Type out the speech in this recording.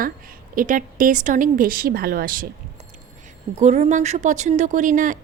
এটার টেস্ট অনেক বেশি ভালো আসে। গরুর মাংস পছন্দ করি না।